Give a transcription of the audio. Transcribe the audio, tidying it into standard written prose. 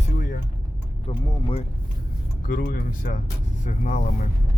Тому ми керуємося сигналами.